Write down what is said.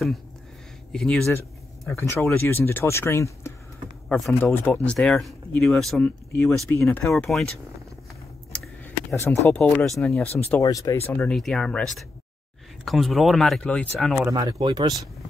You can use it or control it using the touchscreen or from those buttons there. You do have some USB and a power point. You have some cup holders, and then you have some storage space underneath the armrest. It comes with automatic lights and automatic wipers.